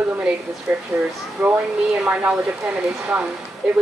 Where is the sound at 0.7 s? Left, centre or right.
Right.